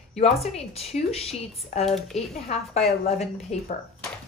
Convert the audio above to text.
You also need 2 sheets of 8.5 by 11 paper.